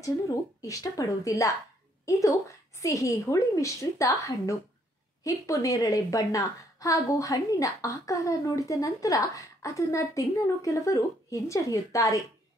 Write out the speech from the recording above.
ಜನರು ಇಷ್ಟಪಡುವುದಿಲ್ಲ. ಇದು ಸಿಹಿ ಹುಳಿ ಮಿಶ್ರಿತ ಹಣ್ಣು. ಹಿಪ್ಪು ನೇರಳೆ ಬಣ್ಣ ಹಾಗೂ ಹಣ್ಣಿನ ಆಕಾರ ನೋಡಿದ ನಂತರ ಅದನ್ನು ತಿನ್ನಲು ಕೆಲವರು ಹಿಂಜರಿಯುತ್ತಾರೆ.